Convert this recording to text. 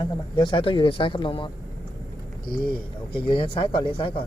เข้ามาเลี้ยวซ้ายต้องอยู่เลนซ้ายครับน้องมอส ดีโอเคอยู่เลนซ้ายก่อนเลนซ้ายก่อน